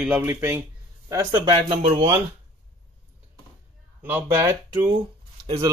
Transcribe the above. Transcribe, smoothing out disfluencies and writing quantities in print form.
Lovely pink. That's the bat number 1. Now bat 2 is a